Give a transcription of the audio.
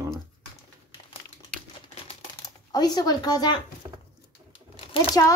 Ho visto qualcosa. Perciò.